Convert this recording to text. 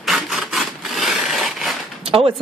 Oh, it's